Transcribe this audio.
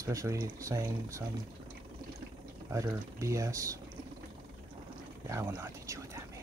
Especially saying some utter BS. Yeah, I will not teach you what that means.